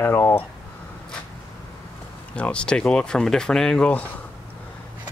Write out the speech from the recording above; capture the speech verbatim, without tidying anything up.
At all. Now let's take a look from a different angle.